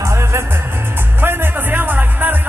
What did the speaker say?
A ver, vente. Bueno, esto se llama la guitarra y la